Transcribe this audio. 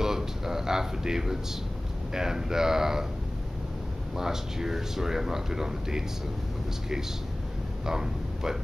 Out affidavits, and last year, sorry, I'm not good on the dates of this case, but